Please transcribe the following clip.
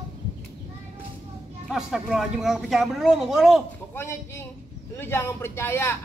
Astagfirullahaladzim, kagak percaya bener lu sama gua lu. Pokoknya, Cing, lu jangan percaya.